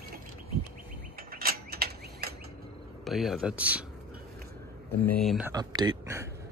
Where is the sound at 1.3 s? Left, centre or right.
Right.